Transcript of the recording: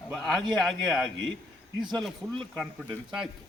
ಹಾಗೆ ಹಾಗೆ ಆಗಿ ಈ ಸಲ ಫುಲ್ ಕಾನ್ಫಿಡೆನ್ಸ್ ಆಯಿತು.